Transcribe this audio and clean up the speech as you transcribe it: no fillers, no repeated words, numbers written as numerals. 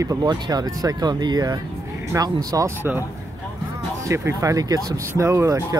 Keep a watch out. It's like on the mountains also. See if we finally get some snow like